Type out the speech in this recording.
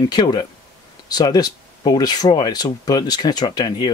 killed it. So this board is fried. It's all burnt this connector up down here.